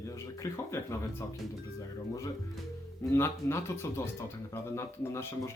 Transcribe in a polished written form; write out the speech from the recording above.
Że Krychowiak nawet całkiem dobrze zagrał. Może na to, co dostał tak naprawdę, na nasze możliwości.